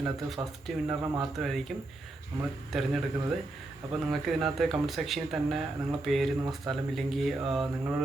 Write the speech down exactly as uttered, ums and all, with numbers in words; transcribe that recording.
ഇതിനകത്ത് ഫസ്റ്റ് വിന്നറിനെ മാത്രമായിരിക്കും നമ്മൾ തിരഞ്ഞെടുക്കുന്നത്. അപ്പോൾ നിങ്ങൾക്ക് ഇതിനകത്ത് കമൻറ്റ് സെക്ഷനിൽ തന്നെ നിങ്ങളുടെ പേര്, നിങ്ങളുടെ സ്ഥലം, ഇല്ലെങ്കിൽ നിങ്ങൾ.